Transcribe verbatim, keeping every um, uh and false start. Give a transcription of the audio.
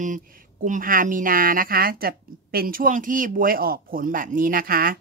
กุมภามีนานะคะ จะเป็นช่วงที่บ๊วยออกผลแบบนี้นะคะ